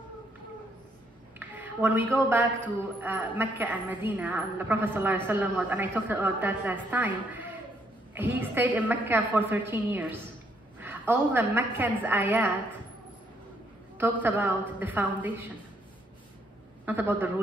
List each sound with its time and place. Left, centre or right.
1.4 s a sound: centre
2.1 s a woman's voice: centre
14.2 s a woman's voice: centre
16.8 s a woman's voice: centre